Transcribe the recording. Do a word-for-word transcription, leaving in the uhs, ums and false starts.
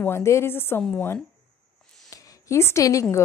There is someone. He is telling.